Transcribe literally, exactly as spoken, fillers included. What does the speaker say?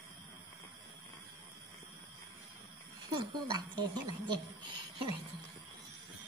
បាក់ជើងបាក់ជើងបាក់ជើង។